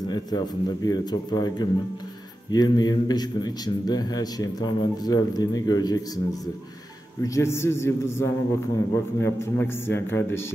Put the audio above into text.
Etrafında bir yere toprağa gömün. 20-25 gün içinde her şeyin tamamen düzeldiğini göreceksinizdir. Ücretsiz yıldızname bakımı yaptırmak isteyen kardeşlerim.